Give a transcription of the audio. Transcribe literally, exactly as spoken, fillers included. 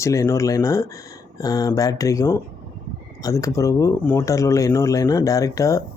இன்னொரு லைனை பேட்ரிக்கும், அதுக்கு பிறகு மோட்டாரில் உள்ள இன்னொரு லைனை டேரெக்டாக.